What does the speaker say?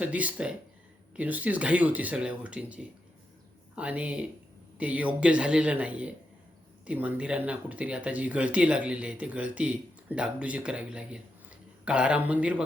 दिसतं आहे की नुसतीच घाई होती सगळ्या गोष्टींची आणि ते योग्य झालेलं नाही आहे. ती मंदिरांना कुठेतरी आता जी गळती लागलेली आहे, ते गळती डागडुजी करावी लागेल. काळाराम मंदिर.